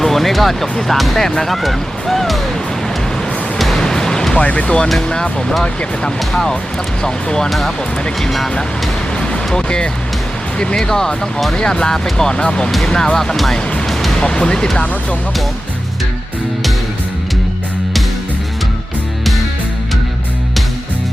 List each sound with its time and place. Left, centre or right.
0.0 s speech: centre
3.6 s music: centre
4.6 s speech: left
9.6 s speech: left
13.8 s music: centre
14.2 s speech: left